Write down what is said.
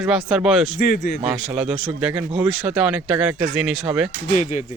বাচ্চার বয়স। জি জি। মাশাআল্লাহ দর্শক দেখেন ভবিষ্যতে অনেক টাকার একটা জিনিস হবে। জি জি জি।